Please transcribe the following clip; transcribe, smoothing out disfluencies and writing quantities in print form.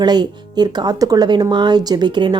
நீர் காத்துக்கொள்ள வேணுமாய் ஜெபிக்கிறேன்.